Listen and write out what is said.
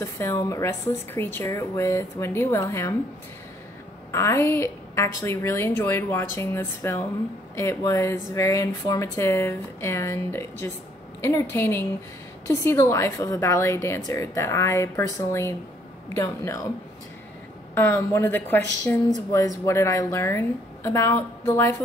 The film Restless Creature with Wendy Wilhelm. I actually really enjoyed watching this film. It was very informative and just entertaining to see the life of a ballet dancer that I personally don't know. One of the questions was, what did I learn about the life of